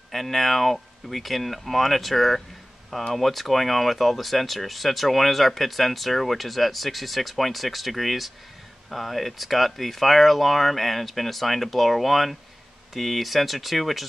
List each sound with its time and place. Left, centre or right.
0.1 s speech: centre